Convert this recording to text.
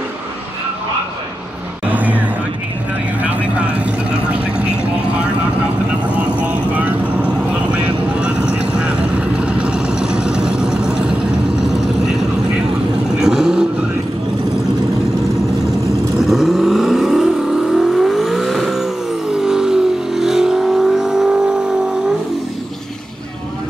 Broadway. 12 years, I can't tell you how many times the number 16 qualifier knocked off the number 1 qualifier. Little man won, it's happened.